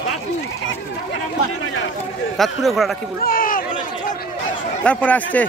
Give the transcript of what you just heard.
দাদপুরে ঘোড়াটা কি বলবো। তারপরে আসছে।